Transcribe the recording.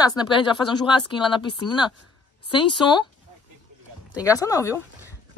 Graça, né? Porque a gente vai fazer um churrasquinho lá na piscina. Sem som. Tem graça não, viu?